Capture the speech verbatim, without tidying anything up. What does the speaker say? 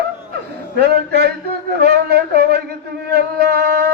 যারা চাইতেছে মাওলা সবাইকে তুমি আল্লাহ।